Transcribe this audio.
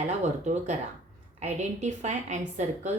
त्याला वर्तुळ करा. Identify and circle.